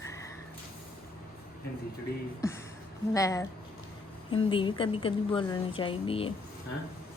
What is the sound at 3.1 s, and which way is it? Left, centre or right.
Speech, centre.